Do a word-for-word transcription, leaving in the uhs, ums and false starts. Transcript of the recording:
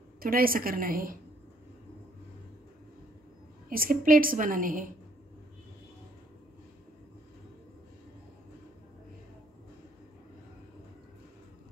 थोड़ा ऐसा करना है, इसके प्लेट्स बनाने हैं।